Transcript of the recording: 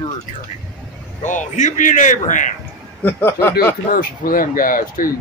Attorney. Call Hupy and Abraham. So do a commercial for them guys too.